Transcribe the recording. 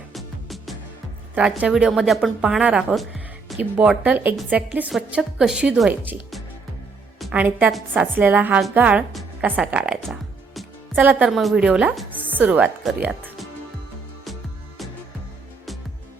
तर आजच्या व्हिडिओमध्ये आपण पाहणार आहोत की बॉटल एक्झॅक्टली स्वच्छ कशी धुवायची आणि त्यात साचलेला हा गाळ कसा काढायचा. चला तर मग व्हिडिओला सुरुवात करूयात.